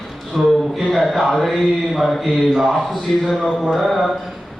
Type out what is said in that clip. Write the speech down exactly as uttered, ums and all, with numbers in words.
So ముఖ్యంగా అంటే already మనకి లాస్ట్ సీజన్ లో కూడా.